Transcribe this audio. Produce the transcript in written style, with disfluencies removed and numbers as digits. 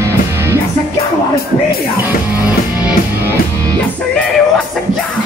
Yes, I got what it be. Yes, a lady was a guy.